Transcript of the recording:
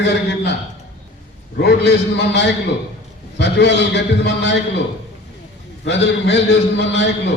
గారికి చెప్పిన, రోడ్లు వేసింది మన నాయకులు, సచివాలయాలు కట్టింది మన నాయకులు, ప్రజలకు మేలు చేసింది మన నాయకులు.